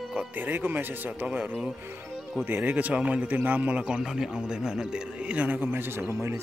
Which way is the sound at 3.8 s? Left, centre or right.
Centre.